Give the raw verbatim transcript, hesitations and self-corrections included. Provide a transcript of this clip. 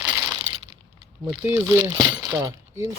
Метизи та ін.